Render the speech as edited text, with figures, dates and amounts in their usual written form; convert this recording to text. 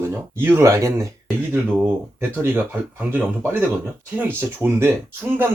이유를 알겠네. 애기들도 배터리가 방전이 엄청 빨리 되거든요. 체력이 진짜 좋은데 순간.